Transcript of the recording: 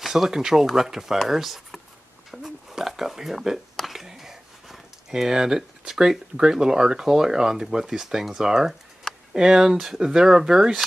Oscillocontrol rectifiers. Back up here a bit. Okay. And it's great little article on what these things are. And they're a very